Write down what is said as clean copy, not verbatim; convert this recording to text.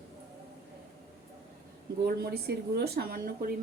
গোলমরিচের গুঁড়ো সামান্য পরিমাণ।